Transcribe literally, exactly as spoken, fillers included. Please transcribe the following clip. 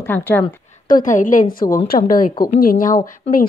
Thăng trầm. Tôi thấy lên xuống trong đời cũng như nhau, mình.